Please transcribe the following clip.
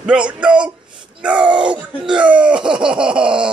No, no, no, no!